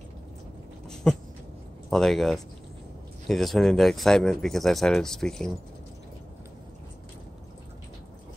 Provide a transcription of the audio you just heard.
Well, there he goes. He just went into excitement because I started speaking.